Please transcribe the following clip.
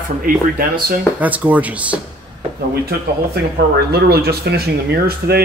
From Avery Dennison. That's gorgeous. So we took the whole thing apart. We're literally just finishing the mirrors today.